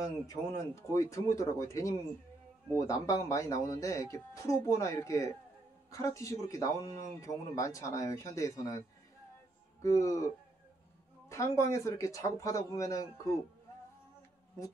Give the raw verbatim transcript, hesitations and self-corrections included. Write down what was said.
경우는 거의 드물더라고요. 데님 뭐 남방은 많이 나오는데 이렇게 풀오버나 이렇게 카라티식으로 이렇게 나오는 경우는 많지 않아요. 현대에서는. 그 탄광에서 이렇게 작업하다 보면은 그.